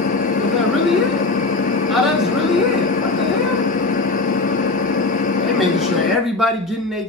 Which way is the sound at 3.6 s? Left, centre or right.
Left.